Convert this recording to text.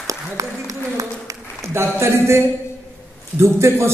ডাক্তারিতে ঢুকতে কষ্ট।